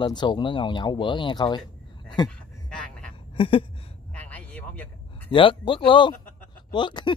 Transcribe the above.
Lên xuồng nó ngồi nhậu bữa nghe thôi. Ăn nè. Ăn nãy gì mà không giật. Giật, quất luôn. Quất.